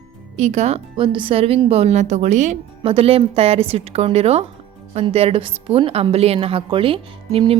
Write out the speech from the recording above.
ಈಗ ಒಂದು ಸರ್ವಿಂಗ್ ಬೌಲ್ನ ತಗೊಳ್ಳಿ. ಮೊದಲೇ ತಯಾರಿಸಿಟ್ಕೊಂಡಿರೋ ಒಂದೆರಡು ಸ್ಪೂನ್ ಅಂಬಲಿಯನ್ನು ಹಾಕ್ಕೊಳ್ಳಿ. ನಿಮ್ಮ ನಿಮ್ಮ.